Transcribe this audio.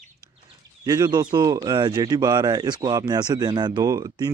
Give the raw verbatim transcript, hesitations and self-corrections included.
ये जो दोस्तों जेटी बार है, इसको आपने ऐसे देना है, दो तीन।